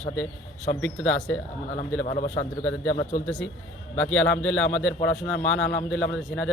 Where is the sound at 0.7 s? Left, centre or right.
Centre.